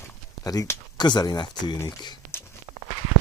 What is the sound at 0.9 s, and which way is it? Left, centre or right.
Speech, left.